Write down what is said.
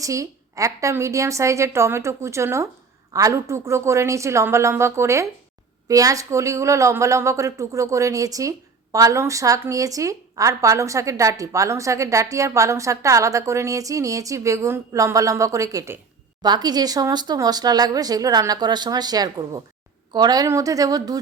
একটা মিডিয়াম সাইজের টমেটো কুচোনো, আলু টুকরো করে নিয়েছি লম্বা লম্বা করে, পেঁয়াজ কলিগুলো লম্বা লম্বা করে টুকরো করে নিয়েছি, পালং শাক নিয়েছি আর পালং শাকের ডাঁটি, পালং শাকের ডাঁটি আর পালং শাকটা আলাদা করে নিয়েছি। নিয়েছি বেগুন লম্বা লম্বা করে কেটে। বাকি যে সমস্ত মশলা লাগবে সেগুলো রান্না করার সময় শেয়ার করব। কড়াইয়ের মধ্যে দেবো 2